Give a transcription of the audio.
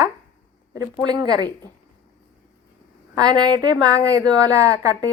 ഒരു പുളിങ്കറി. അതിനായിട്ട് മാങ്ങ ഇതുപോലെ കട്ട്.